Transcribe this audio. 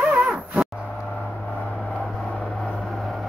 (no speech)